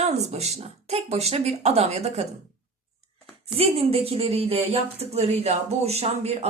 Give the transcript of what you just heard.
Yalnız başına, tek başına bir adam ya da kadın. Zihnindekileriyle, yaptıklarıyla boğuşan bir